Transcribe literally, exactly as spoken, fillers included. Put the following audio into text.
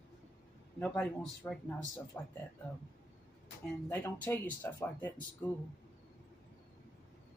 Nobody wants to recognize stuff like that, though. And they don't tell you stuff like that in school.